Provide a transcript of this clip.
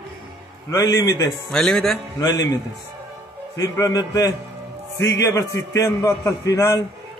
No hay límites. ¿No hay límites? No hay límites. Simplemente sigue persistiendo hasta el final.